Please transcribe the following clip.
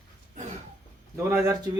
2024.